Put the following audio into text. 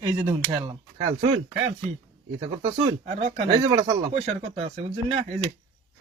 এই যে দেখুন, খেয়ালাম। খেয়াল শুন। খেয়ালছি। এটা করতে শুন। আর রক্ষা এই যে বড় সারলাম। পয়সার কথা আছে, বুঝছেন না? এই যে।